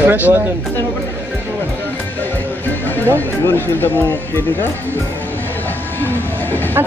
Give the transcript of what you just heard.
Fresh na. Yun, silda mo pwede ka?